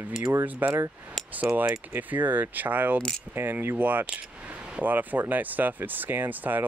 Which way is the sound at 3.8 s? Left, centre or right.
Right.